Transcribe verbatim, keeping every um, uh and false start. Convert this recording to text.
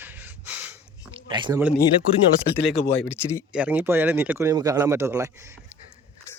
Guys, നമ്മൾ നീലക്കുറിഞ്ഞുള്ള സ്ഥലത്തിലേക്ക് പോവാ. ഇവിടെ ഇച്ചിരി ഇറങ്ങിപ്പോയാലേ നീലക്കുറിഞ്ഞ് നമുക്ക് കാണാൻ പറ്റത്തുള്ളേ.